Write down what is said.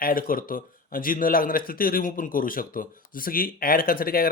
Add करतो आणि जी न लागणार असतील ते रिमूव्ह पण करू शकतो. जसं की ॲड करण्यासाठी काय.